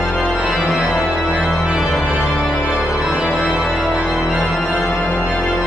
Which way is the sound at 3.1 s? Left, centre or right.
Centre.